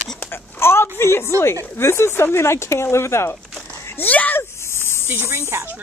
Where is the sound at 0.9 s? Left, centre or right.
Left.